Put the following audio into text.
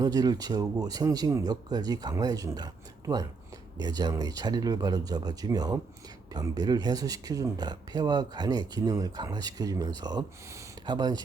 에너지를 채우고 생식력까지 강화해준다. 또한 내장의 자리를 바로잡아주며 변비를 해소시켜준다. 폐와 간의 기능을 강화시켜주면서 하반신